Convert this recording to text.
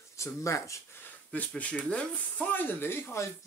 to match this machine. And then finally, I